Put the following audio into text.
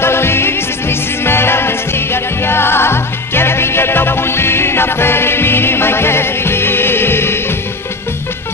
Λήψεις μισή μέρα μες στην καρδιά και φύγε το πουλί να φέρει μήνυμα και φιλί.